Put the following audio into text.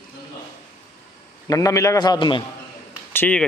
डंडा मिलेगा साथ में, ठीक है।